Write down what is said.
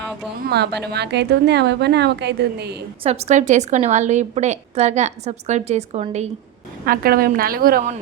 పాపం మా పని మాకైతుంది, ఆమె పని ఆమెకైతుంది. సబ్స్క్రైబ్ చేసుకునే వాళ్ళు ఇప్పుడే త్వరగా సబ్స్క్రైబ్ చేసుకోండి. అక్కడ మేము నలుగురం.